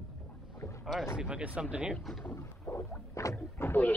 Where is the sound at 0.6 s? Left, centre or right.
Left.